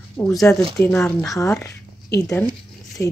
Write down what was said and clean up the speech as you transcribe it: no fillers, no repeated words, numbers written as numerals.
وزاد الدينار نهار. إذا.